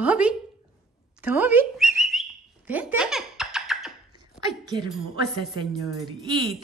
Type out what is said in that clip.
Toby, Toby, vente. Ay, qué hermosa señorita.